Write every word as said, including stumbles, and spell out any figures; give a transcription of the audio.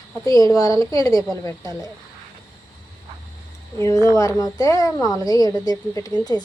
అయితే ఏడు వారాలకి ఏడు దీపాలు పెట్టాలి. ఎనిమిదో వారం అయితే మామూలుగా ఏడో దీపం పెట్టుకుని చేసి.